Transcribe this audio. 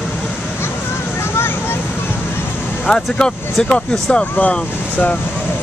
All right, take off your stuff, Sarah.